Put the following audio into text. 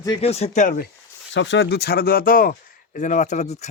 যে কেউ শিখতে পারবে, সবসময় দুধ ছাড়া দেওয়া তো, এই জন্য বাচ্চাটা দুধ।